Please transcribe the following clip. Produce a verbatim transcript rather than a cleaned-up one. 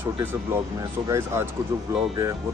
छोटे से व्लॉग में। सो गाइस आज को जो व्लॉग है वो।